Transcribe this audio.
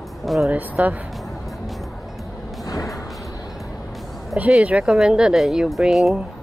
All of this stuff. Actually, it's recommended that you bring